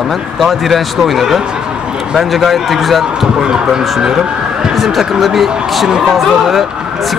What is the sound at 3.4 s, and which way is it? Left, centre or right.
Speech, centre.